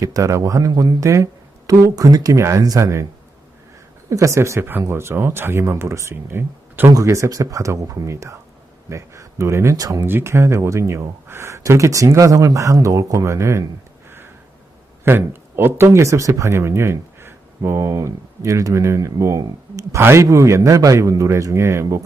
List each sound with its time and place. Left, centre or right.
0.0 s speech: right
4.1 s speech: right
6.9 s speech: right
9.7 s speech: right
10.1 s speech: right
15.0 s speech: right
20.0 s speech: right